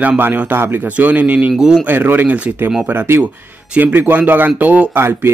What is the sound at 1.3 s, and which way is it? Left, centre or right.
Speech, centre.